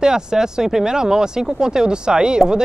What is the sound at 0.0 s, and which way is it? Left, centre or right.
Speech, centre.